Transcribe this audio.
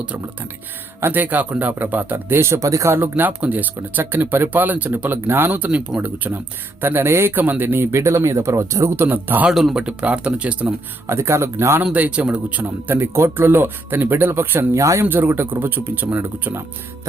స్తోత్రములు తండ్రి. అంతేకాకుండా ప్రభా, తన దేశ అధికారులు జ్ఞాపకం చేసుకుని చక్కని పరిపాలించండి, పలు జ్ఞానంతో నింపమడుగుచున్నాం తండ్రి. అనేక మంది నీ బిడ్డల మీద ప్రభా జరుగుతున్న దాడులను బట్టి ప్రార్థన చేస్తున్నాం. అధికారులు జ్ఞానం దయచేయమడుగుచున్నాం తండ్రి. కోర్టులలో తన బిడ్డల పక్ష న్యాయం జరుగుట కృప చూపించమని అడుగుచున్నాం.